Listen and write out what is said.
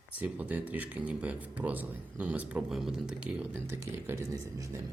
Ці плоди трішки ніби як в прозелень. Ну, ми спробуємо один такий, один такий, яка різниця між ними.